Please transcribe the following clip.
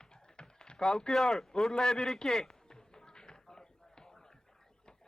Kalkıyor. Urla'ya 1-2.